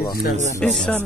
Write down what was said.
İnşallah.